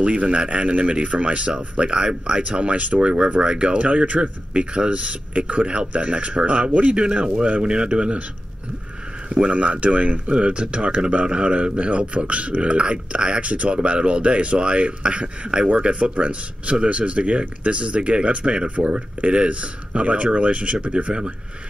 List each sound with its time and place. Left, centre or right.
0.0 s speech: right
2.0 s speech: right
2.5 s speech: right
6.9 s speech: right
9.3 s speech: right
10.3 s speech: right